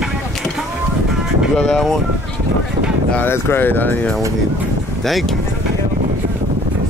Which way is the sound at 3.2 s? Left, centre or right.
Left.